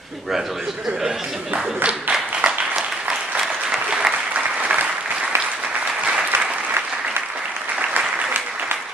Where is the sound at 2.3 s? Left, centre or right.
Right.